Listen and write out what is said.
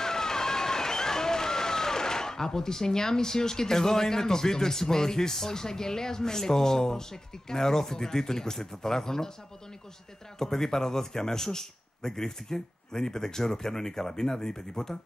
Από τις 9:30 έως και τις Εδώ είναι το βίντεο της υποδοχής ο εισαγγελέας στο νεαρό φοιτητή, τον 24χρονο. Το παιδί παραδόθηκε αμέσως, δεν κρύφτηκε, δεν είπε δεν ξέρω ποιανού είναι η καραμπίνα, δεν είπε τίποτα.